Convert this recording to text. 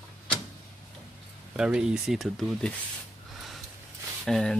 Very easy to do this. And